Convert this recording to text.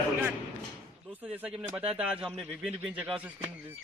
दोस्तों जैसा कि हमने बताया था, आज हमने विभिन्न विभिन्न जगह से।